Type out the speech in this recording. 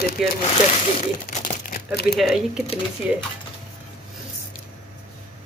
देती है और वो कैसे ये अभी है, ये कितनी सी है।